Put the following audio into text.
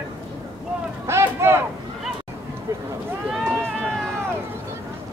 Hash mark.